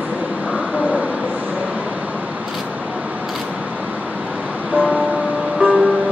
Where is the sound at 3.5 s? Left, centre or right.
Right.